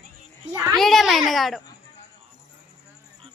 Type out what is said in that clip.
ఈడే మా అన్నగాడు.